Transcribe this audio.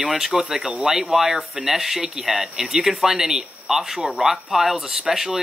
You want to just go with like a light wire finesse shakyhead, and if you can find any offshore rock piles especially,